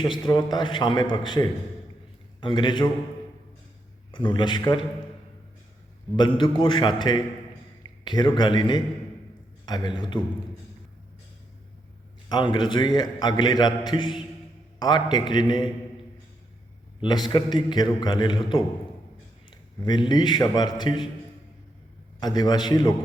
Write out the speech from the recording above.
શસ્ત્રો હતા. સામે પક્ષે અંગ્રેજોનું લશ્કર બંદૂકો સાથે ઘેરો ઘાલીને આવેલ હતું. આ અંગ્રેજોએ આગલી રાતથી જ આ ટેકરીને લશ્કરથી ઘેરો ઘાલેલ હતો. વહેલી સવારથી જ આદિવાસી લોકો.